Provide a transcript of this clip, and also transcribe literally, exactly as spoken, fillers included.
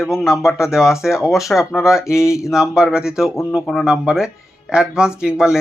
এবং নাম্বারটা দেওয়া আছে। অবশ্যই আপনারা এই নাম্বার ব্যতীত অন্য কোনো নাম্বারে অ্যাডভান্স কিংবা।